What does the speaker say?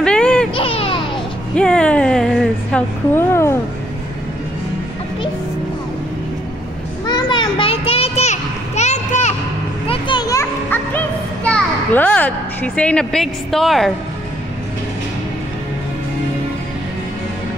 It? Yeah. Yes, how cool. A big star. Mama, Dada, Dada, Dada, look, a big star. Look, she's saying a big star.